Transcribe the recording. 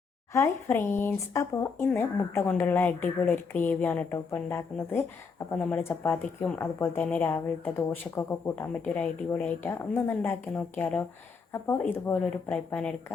Hi friends, അപ്പോൾ ഇന്ന് മുട്ട കൊണ്ടുള്ള അടിപൊളി ഒരു ഗ്രേവിയാണ് കേട്ടോ ഇപ്പോൾ ഉണ്ടാക്കുന്നത്. അപ്പോൾ നമ്മുടെ ചപ്പാത്തിക്കും അതുപോലെ തന്നെ രാവിലത്തെ ദോശക്കൊക്കെ കൂട്ടാൻ പറ്റിയൊരു അടിപൊളിയായിട്ടാണ് ഒന്നൊന്ന് ഉണ്ടാക്കി നോക്കിയാലോ. അപ്പോൾ ഇതുപോലൊരു ഫ്രൈ പാൻ എടുക്കുക.